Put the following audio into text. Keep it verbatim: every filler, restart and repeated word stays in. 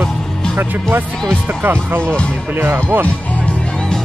Хочу пластиковый стакан холодный, бля, вон.